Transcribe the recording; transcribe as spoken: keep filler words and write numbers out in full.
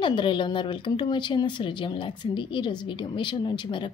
అందరూ ఎలా ఉన్నారు? Welcome to my channel Surajam lakhs అండి. ఈరోజు వీడియో మీషో నుంచి మరొక.